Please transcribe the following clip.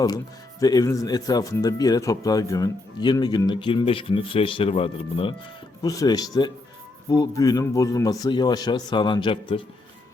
Alın ve evinizin etrafında bir yere toprağa gömün. 20 günlük, 25 günlük süreçleri vardır bunların. Bu süreçte bu büyünün bozulması yavaş yavaş sağlanacaktır.